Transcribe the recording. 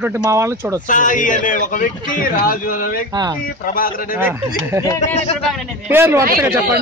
మా వాళ్ళని చూడొచ్చు. సాయి అనే ఒక వ్యక్తి, రాజు అనే వ్యక్తి, ప్రభాకర్ అనే వ్యక్తి. పేర్లు వరుసగా చెప్పండి.